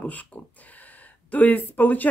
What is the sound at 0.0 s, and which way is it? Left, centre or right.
Speech, left.